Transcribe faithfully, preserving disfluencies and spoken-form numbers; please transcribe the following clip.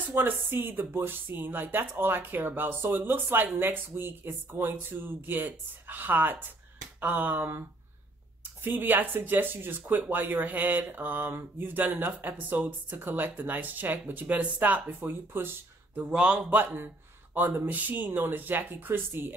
Want to see the bush scene. Like, that's all I care about. So it looks like next week it's going to get hot. Um, Phoebe, I suggest you just quit while you're ahead. Um, you've done enough episodes to collect a nice check, but you better stop before you push the wrong button on the machine known as Jackie Christie.